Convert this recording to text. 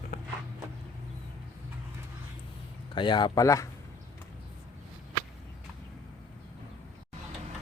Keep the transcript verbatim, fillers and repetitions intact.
Kaya pala.